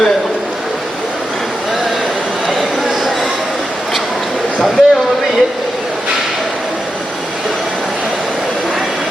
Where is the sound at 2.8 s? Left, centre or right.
Centre.